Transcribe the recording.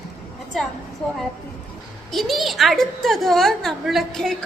അച്ഛാ, so happy. ഇനി അടുത്തത് നമ്മളെ കേക്ക്.